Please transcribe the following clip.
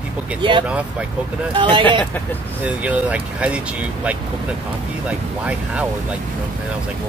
People get thrown off by coconut. I like it. And, you know, like, how did you like coconut coffee? Like, why, how? Or like, you know, and I was like, well,